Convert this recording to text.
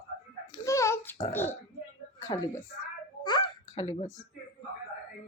खाली बस, खाली बस.